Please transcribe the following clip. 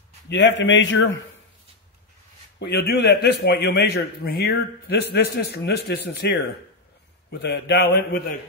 You have to measure. What you'll do at this point, you'll measure from here, this distance from this distance here, with a dial in, with a